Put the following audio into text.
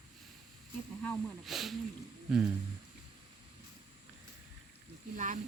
เก็บให้เฮาเมื่อน่ะก็เก็บในนี่ กินหลายมัน